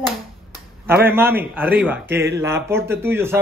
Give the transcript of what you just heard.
A ver, mami, arriba, que el aporte tuyo sabe.